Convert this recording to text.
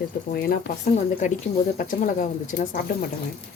சேர்த்துப்போம். ஏன்னா பசங்க வந்து கடிக்கும்போது பச்சை மிளகா வந்துச்சுன்னா சாப்பிட மாட்டாங்க.